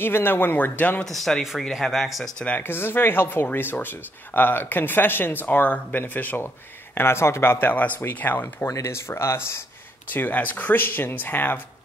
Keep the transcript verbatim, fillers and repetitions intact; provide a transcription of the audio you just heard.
Even though when we're done with the study, for you to have access to that, because it's very helpful resources. Uh, confessions are beneficial, and I talked about that last week, how important it is for us to, as Christians, have